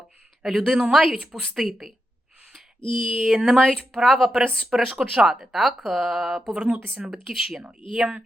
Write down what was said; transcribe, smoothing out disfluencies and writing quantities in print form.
Людину мають пустити і не мають права перешкоджати, так, повернутися на батьківщину. І